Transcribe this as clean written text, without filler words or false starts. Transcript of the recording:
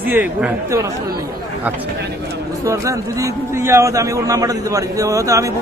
দিয়ে গরু উঠতে পারে শরীর। আচ্ছা, বুঝতে পারছেন? যদি ইয়া হয়তো আমি ওর নাম্বারটা দিতে পারি, যে হয়তো আমি।